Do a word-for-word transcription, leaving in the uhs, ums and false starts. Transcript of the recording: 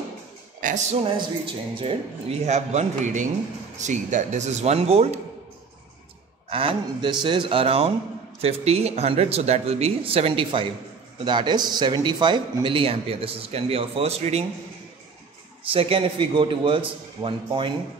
As soon as we change it, we have one reading. See that this is one volt and this is around fifty, hundred, so that will be seventy-five. So that is seventy-five milliampere. This is, can be our first reading. Second, if we go towards one point